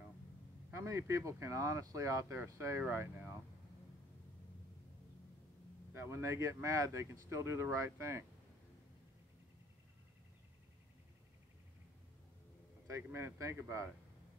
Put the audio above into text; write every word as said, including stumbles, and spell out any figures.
How many people can honestly out there say right now that when they get mad, they can still do the right thing? Take a minute and think about it.